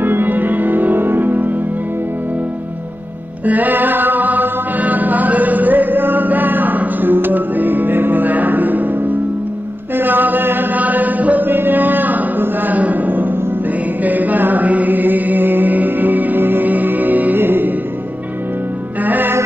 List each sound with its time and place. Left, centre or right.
0.0 s music: right
3.4 s music: right
9.9 s chant: right
14.0 s mantra: right
17.4 s music: right
19.0 s music: right